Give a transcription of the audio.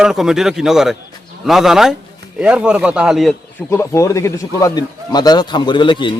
কমিটিরে কি ন গরে, ন জানায়। এর পরে গত হালিয়ে শুক্রবার, ফোর দেখি শুক্রবার দিন মাদ্রাসাত হাম গরিবাল্লাই কি।